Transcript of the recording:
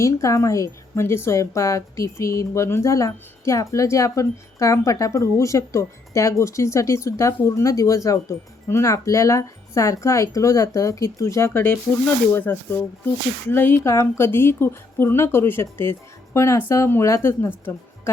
Main काम आहे म्हणजे स्वयंपाक, टिफिन बनवून झाला की आपलं जे आपण काम पटापट होऊ शकतो त्या गोष्टींसाठी सुद्धा पूर्ण दिवस लावतो. म्हणून आपल्याला सारखं ऐकलं जातं की तुझ्याकडे पूर्ण दिवस असतो, तू कुठलंही काम कधीही पूर्ण करू शकतेस. पण असं मुळातच नसतं.